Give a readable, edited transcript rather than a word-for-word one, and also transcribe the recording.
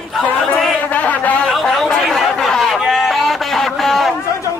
全面記者朋友，請繼續時候，多謝合作。